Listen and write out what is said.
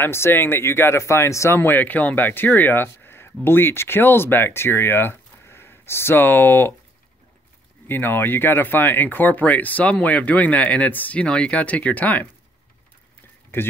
I'm saying that you got to find some way of killing bacteria. Bleach kills bacteria. So, you got to incorporate some way of doing that. And it's, you got to take your time because